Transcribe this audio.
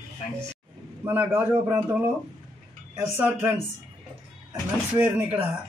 Thanks. మన గాజువాక ప్రాంతంలో SR trends men's వేర్ని ఇక్కడ.